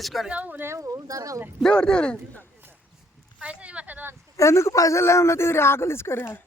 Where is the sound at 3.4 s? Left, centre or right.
Right.